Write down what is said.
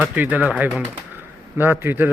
Daha tüydeler hayvanlar. Daha tüydeler.